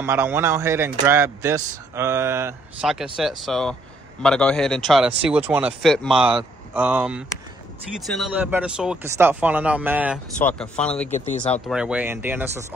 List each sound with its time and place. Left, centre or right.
0.0 s a man's voice: centre